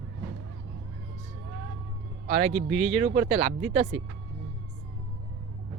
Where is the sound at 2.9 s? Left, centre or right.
Centre.